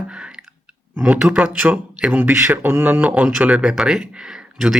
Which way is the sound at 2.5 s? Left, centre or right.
Right.